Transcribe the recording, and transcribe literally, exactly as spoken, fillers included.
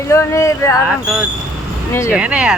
લો ને. હા, તો છે ને યાર.